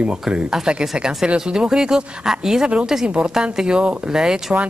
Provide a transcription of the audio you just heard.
Créditos. Hasta que se cancelen los últimos créditos. Ah, y esa pregunta es importante, yo la he hecho antes.